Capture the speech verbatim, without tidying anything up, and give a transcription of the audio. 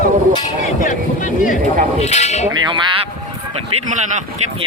อันนี้เขามาเปิดปิดหมดแล้วเนาะเก็บเหีย